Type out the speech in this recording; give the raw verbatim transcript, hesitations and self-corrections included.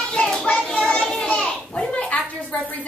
What do my actors represent?